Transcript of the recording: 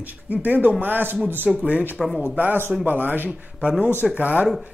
Entenda o máximo do seu cliente para moldar a sua embalagem, para não ser caro.